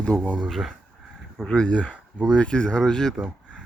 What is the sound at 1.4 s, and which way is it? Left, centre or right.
Speech, left.